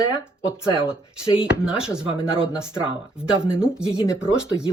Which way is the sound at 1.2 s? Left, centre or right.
Left.